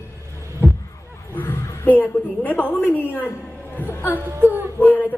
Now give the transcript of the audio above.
นี่ไงคุณหญิงไหนบอกว่าไม่มีไง เออคือ มีอะไรจะ